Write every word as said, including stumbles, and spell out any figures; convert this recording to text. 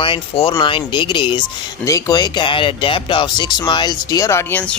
Point four nine degrees. The quake had a depth of six miles. Dear audience,